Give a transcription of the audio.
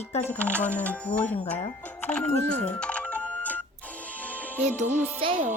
여기까지 간 거는 무엇인가요? 설명해 주세요. 얘 너무 세요.